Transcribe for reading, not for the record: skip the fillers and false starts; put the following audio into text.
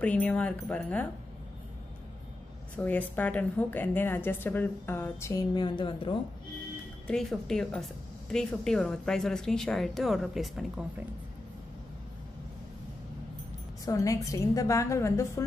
ப்ரீமியமாக இருக்குது பாருங்கள். So S pattern hook and then adjustable செயின்மே வந்து வந்துடும். 350 வரும். ப்ரைஸோட ஸ்க்ரீன்ஷாட் எடுத்து ஆர்டர் ப்ளேஸ் பண்ணிக்கோங்க friends. So next இந்த பேங்கிள் வந்து ஃபுல்